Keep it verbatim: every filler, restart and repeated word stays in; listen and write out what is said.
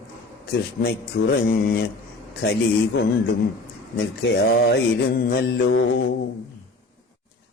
കൃഷ്ണയ്ക്കുറഞ്ഞ് കലി കൊണ്ടും നിൽക്കയായിരുന്നല്ലോ.